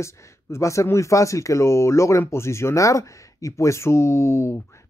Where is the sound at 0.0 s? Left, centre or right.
Left.